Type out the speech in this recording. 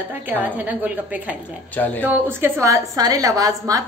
था कि आज है ना गोलगप्पे खाई जाए, तो उसके सारे लवाजमात।